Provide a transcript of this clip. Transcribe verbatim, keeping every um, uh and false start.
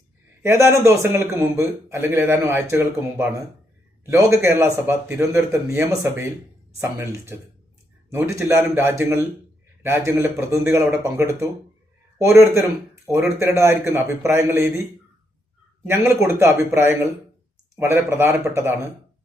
ഏതാനും ദിവസങ്ങൾക്ക് മുമ്പ് അല്ലെങ്കിൽ ഏതാനും ആഴ്ചകൾക്ക് മുമ്പാണ് ലോക കേരള സഭ തിരുവനന്തപുരത്തെ നിയമസഭയിൽ സമ്മേളിച്ചത്. നൂറ്റി ചില്ലാനും രാജ്യങ്ങളിൽ രാജ്യങ്ങളിലെ പ്രതിനിധികൾ അവിടെ പങ്കെടുത്തു. ഓരോരുത്തരും ഓരോരുത്തരുടേതായിരിക്കുന്ന അഭിപ്രായങ്ങൾ എഴുതി. ഞങ്ങൾ കൊടുത്ത അഭിപ്രായങ്ങൾ വളരെ പ്രധാനപ്പെട്ടതാണ്.